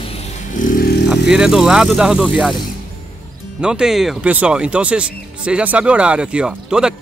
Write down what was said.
A feira é do lado da rodoviária. Não tem erro, pessoal. Então vocês já sabem o horário aqui, ó. Toda